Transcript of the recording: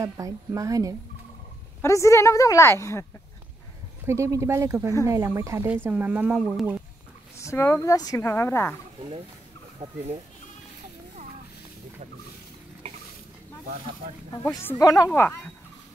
जाबाय मा होनो। आरो जिरायनाबो दंलाय। फैदो बिदिबा लोगोफोर, नायलांबाय थादो जों मा मा मावो। सिबाबो जासिगोन नामाब्रा? आंखौ सिबबावनांगौ।